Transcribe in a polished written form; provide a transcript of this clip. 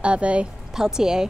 of a Peltier.